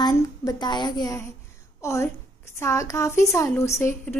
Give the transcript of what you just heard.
बताया गया है और काफ़ी सालों से।